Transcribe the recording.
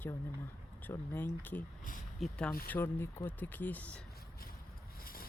Нема. Чорненький. І там чорний котик є.